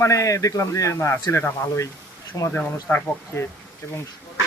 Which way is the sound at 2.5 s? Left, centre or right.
Left.